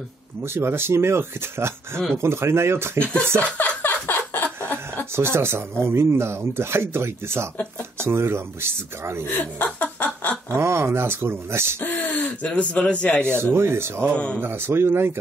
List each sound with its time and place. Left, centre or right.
0.4 s speech: right
3.5 s a sound: left
5.1 s speech: right
9.3 s chuckle: left
10.6 s speech: right
11.8 s speech: left
13.3 s speech: right
14.1 s speech: centre
14.4 s a man's voice: right